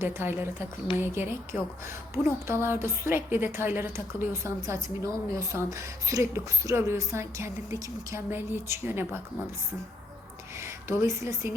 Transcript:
Detaylara takılmaya gerek yok. Bu noktalarda sürekli detaylara takılıyorsan, tatmin olmuyorsan, sürekli kusur alıyorsan kendindeki mükemmeliyetçi yöne bakmalısın. Dolayısıyla seni